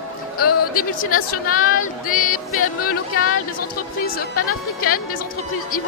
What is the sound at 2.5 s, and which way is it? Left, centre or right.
Speech, left.